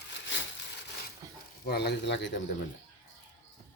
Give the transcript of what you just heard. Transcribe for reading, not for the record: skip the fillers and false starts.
পড়া লাগিয়ে লাগাইতাম।